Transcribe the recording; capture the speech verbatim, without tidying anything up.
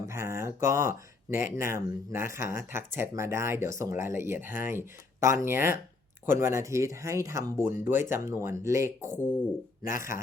พร้าก็แนะนำนะคะ ทักแชทมาได้เดี๋ยวส่งรายละเอียดให้ ตอนเนี้ยคนวันอาทิตย์ให้ทำบุญด้วยจำนวนเลขคู่นะคะ